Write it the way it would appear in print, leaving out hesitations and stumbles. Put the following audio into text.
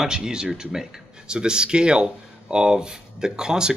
Much easier to make. So the scale of the consequences.